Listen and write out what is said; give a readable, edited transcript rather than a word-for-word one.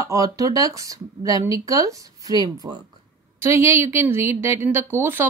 Orthodox Brahminical framework. So here you can read that in the course of